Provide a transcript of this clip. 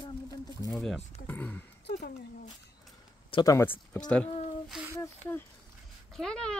No wiem. Co tam, Janiuś? Co tam, Webster? Po prostu Klara.